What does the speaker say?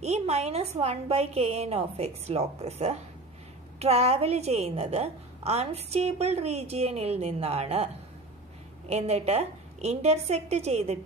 ഈ -1 by Kn of x locus travel ചെയ്യുന്നത് unstable റീജിയനിൽ നിന്നാണ്. എന്നിട്ട് ഇന്റർസെക്റ്റ് ചെയ്തിട്ട്.